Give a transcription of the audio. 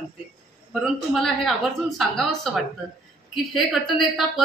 सांगते, परंतु मला हे आवर्जून सांगावंसं वाटतं की हे गटनेता पद.